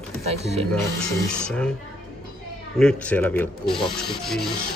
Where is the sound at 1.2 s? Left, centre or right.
Centre.